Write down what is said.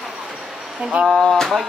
Hindi.